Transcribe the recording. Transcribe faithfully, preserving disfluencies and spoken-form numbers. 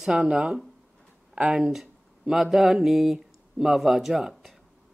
Sana and Madani Mawajat.